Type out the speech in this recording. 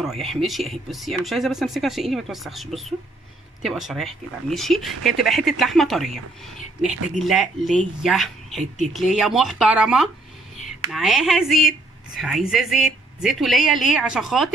شرايح ماشي اهي. بصي أنا مش عايزه بس امسكها عشان ايدي ما توسخش. بصوا تبقى شرايح كده ماشي. هي بتبقى حتة لحمه طرية، محتاجين لها ليا، حتة ليا محترمه معاها زيت. عايزه زيت، زيت وليا ليه؟ عشان خاطر.